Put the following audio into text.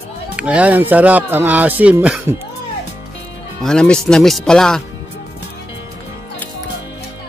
Ayan, ang sarap, ang asim. Manamis-namis pala.